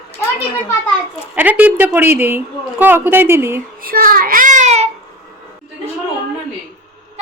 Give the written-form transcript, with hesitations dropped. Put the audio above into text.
টিপের পাতা আছে। একটা টিপ দিয়ে পরিয়ে দিই। কোথায় দিলি? সর। নেই।